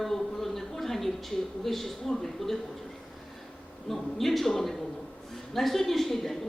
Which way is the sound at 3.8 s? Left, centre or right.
Centre.